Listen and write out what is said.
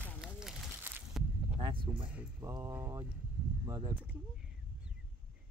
معصومه، وای مادر.